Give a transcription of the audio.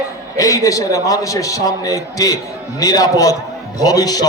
এই দেশের মানুষের সামনে একটি নিরাপদ ভবিষ্যৎ।